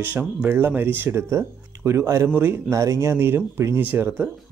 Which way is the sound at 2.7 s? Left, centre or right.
Right.